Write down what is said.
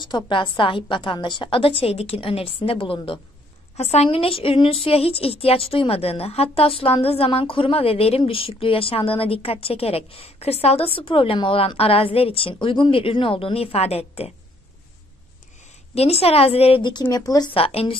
Toprağa sahip vatandaşa adaçayı dikin önerisinde bulundu. Hasan Güneş ürünün suya hiç ihtiyaç duymadığını, hatta sulandığı zaman kuruma ve verim düşüklüğü yaşandığına dikkat çekerek kırsalda su problemi olan araziler için uygun bir ürün olduğunu ifade etti. Geniş arazilere dikim yapılırsa endüstri